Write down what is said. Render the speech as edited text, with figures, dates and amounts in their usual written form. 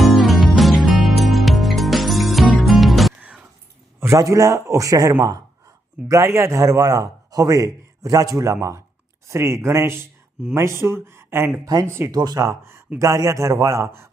રાજુલા શહેરમાં ગારિયાધારવાળા હવે રાજુલામાં. Shri Ganesh Mysore and fancy dosa, ગારિયાધારવાળા.